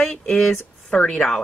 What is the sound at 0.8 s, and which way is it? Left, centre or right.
Speech, left.